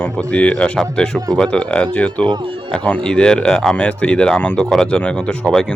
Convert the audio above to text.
প্রতি সপ্তাহে শুক্রবার। তো যেহেতু এখন ঈদের আমেজ, তো ঈদের আনন্দ করার জন্য কিন্তু সবাই।